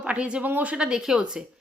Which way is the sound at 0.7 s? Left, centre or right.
Centre.